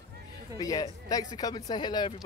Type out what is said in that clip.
But yeah, thanks for coming to say hello, everybody.